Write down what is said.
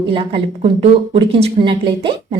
ఇలా కలుపుకుంటూ ఉడికించుకున్నట్లయితే.